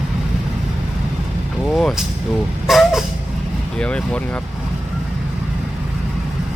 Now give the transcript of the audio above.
โอ้ยดู เลี้ยวไม่พ้นครับ